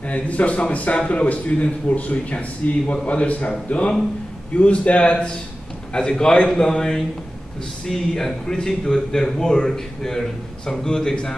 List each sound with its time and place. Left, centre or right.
0.1 s a man's voice: left